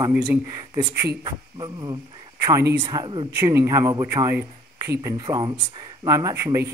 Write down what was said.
I'm using this cheap Chinese tuning hammer which I keep in France, and I'm actually making